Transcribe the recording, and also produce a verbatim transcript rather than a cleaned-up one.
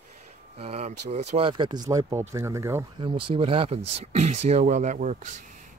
Um, so that's why I've got this light bulb thing on the go, and we'll see what happens. See how well that works.